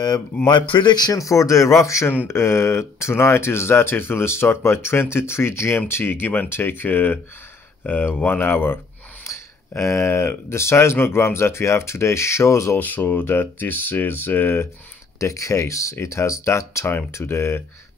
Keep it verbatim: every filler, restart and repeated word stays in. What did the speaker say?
Uh, my prediction for the eruption uh, tonight is that it will start by twenty-three G M T, give and take uh, uh, one hour. Uh, the seismograms that we have today shows also that this is uh, the case. It has that time to the